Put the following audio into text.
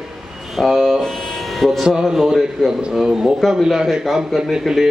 प्रोत्साहन और एक मौका मिला है काम करने के लिए।